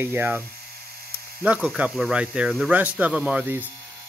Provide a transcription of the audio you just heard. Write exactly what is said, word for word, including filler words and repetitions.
uh, knuckle coupler right there. And the rest of them are these